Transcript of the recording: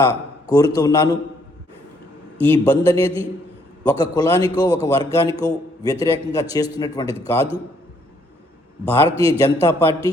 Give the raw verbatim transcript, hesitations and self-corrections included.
కోరుతూ ఉన్నాను. ఈ బంద్ అనేది ఒక కులానికో ఒక వర్గానికో వ్యతిరేకంగా చేస్తున్నటువంటిది కాదు. భారతీయ జనతా పార్టీ.